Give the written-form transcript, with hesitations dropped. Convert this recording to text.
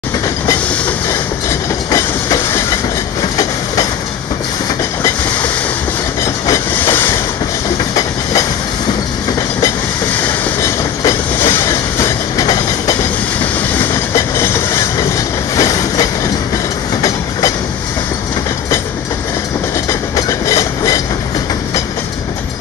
(no speech)